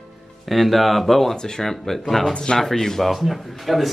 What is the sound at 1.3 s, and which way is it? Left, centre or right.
Speech, left.